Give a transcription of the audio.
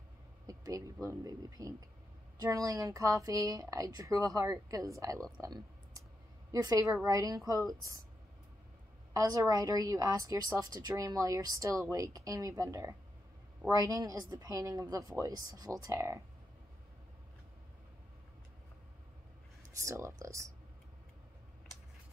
Like baby blue and baby pink. Journaling and coffee. I drew a heart because I love them. Your favorite writing quotes. As a writer, you ask yourself to dream while you're still awake. Amy Bender. Writing is the painting of the voice. Voltaire. Still love those.